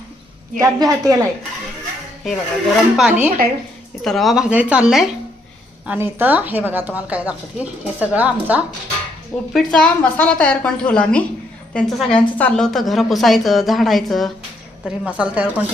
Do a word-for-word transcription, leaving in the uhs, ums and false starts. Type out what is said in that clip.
त्यात बी हा तेल आहे. हे बघा, गरम पाणी. इथं रवा भाजायला चाललंय. आणि इथं हे बघा, तुम्हाला काय दाखवते. हे सगळं आमचा उपीटचा मसाला तयार करून ठेवला मी. त्यांचं सगळ्यांचं चाललं होतं घर पुसायचं, झाडायचं, तर हे मसाला तयार करून.